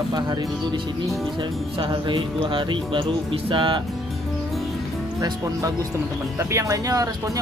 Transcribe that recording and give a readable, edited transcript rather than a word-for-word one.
Beberapa hari dulu di sini, bisa sehari dua hari baru bisa respon bagus teman-teman. Tapi yang lainnya responnya